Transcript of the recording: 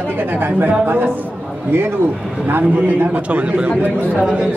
Nanu.